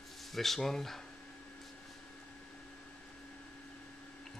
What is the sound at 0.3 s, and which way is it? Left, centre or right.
Speech, centre.